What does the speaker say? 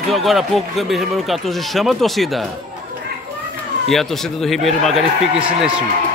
Agora há pouco, camisa número 14 chama a torcida. E a torcida do Ribeiro Magalhães fica em silêncio.